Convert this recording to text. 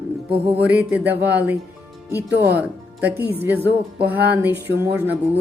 Поговорити давали. І то такий зв'язок поганий, що можна було.